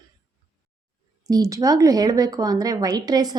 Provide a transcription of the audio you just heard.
ನಿಜವಾಗ್ಲೂ ಹೇಳಬೇಕು ಅಂದರೆ ವೈಟ್ ರೈಸ್.